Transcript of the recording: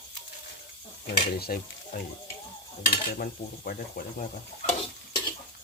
เราก็ได้ใส่มันปูลงไปได้ขวดเล็กน้อยก่อน